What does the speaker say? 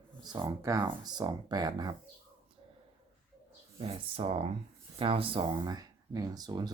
2928นะครับ8292นะ10